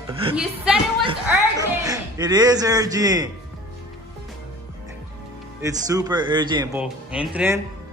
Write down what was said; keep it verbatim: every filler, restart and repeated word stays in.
You said it was urgent. It is urgent. It's super urgent, bo. Entren.